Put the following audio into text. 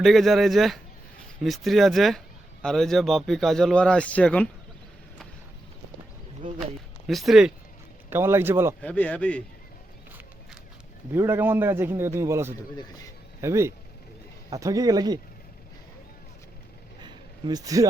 ঠিক আছে, আর এই যে মিস্ত্রি আছে, আর ওই যে বাপি কাজলওয়ারা আসছে এখন। মিস্ত্রি, কেমন লাগছে বলো? Heavy heavy. ভিউটা কেমন দেখাচ্ছে এখান থেকে তুমি বলো শুধু। হেভি। আর থকে গেলে কি মিস্ত্রি?